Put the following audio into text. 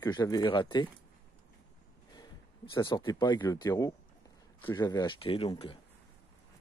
Que j'avais raté. Ça sortait pas avec le terreau que j'avais acheté, donc.